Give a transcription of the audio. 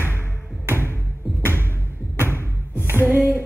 Say.